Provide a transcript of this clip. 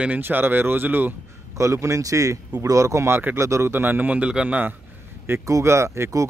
నుంచి 60 రోజులు కలుపు నుంచి ఇప్పుడు వరకు మార్కెట్లో దొరుకుతున్న అన్ని మందుల కన్నా ఎక్కువ.